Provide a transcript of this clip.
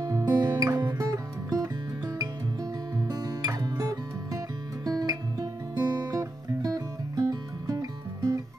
(no speech)